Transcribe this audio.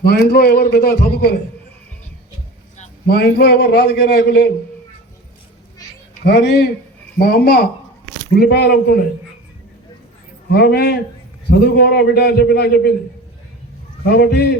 మా ఇంట్లో ఎవరు పెద్ద చదువుకోలే, మా ఇంట్లో ఎవరు రాజకీయ నాయకులు లేరు. కానీ మా అమ్మ ఉల్లిపాయలు అమ్ముతుండే. ఆమె చదువుకోరా బిడ్డ అని చెప్పి నాకు చెప్పింది. కాబట్టి.